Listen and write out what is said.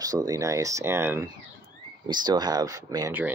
Absolutely nice. And we still have Mandarin.